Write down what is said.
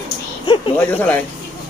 หนูอายุเท่าไหร่